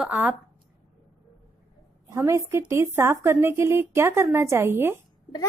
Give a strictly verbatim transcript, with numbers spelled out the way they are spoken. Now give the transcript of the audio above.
आप हमें इसके टीथ साफ करने के लिए क्या करना चाहिए?